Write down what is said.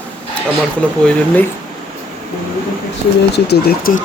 আমার কোনো প্রয়োজন নেই। রয়েছে তো দেখতে।